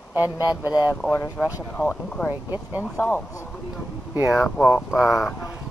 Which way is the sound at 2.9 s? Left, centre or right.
Left.